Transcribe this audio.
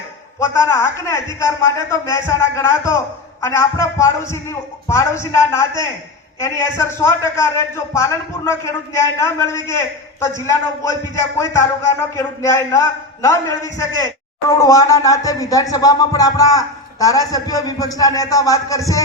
પોતાના હક ને અધિકાર માટે તો મહેસાણા ગણાતો અને આપણા પાડોશીના નાતે એની અસર 100% રહે. જો પાલનપુરનો ખેડૂત ન્યાય ન મેળવી કે તો જિલ્લાનો કોઈ બીજા કોઈ તાલુકાનો ખેડૂત ન્યાય ન મેળવી શકે. રોડ હોવાના નાતે વિધાનસભામાં પણ આપણા ધારાસભ્યો, વિપક્ષના નેતા વાત કરશે.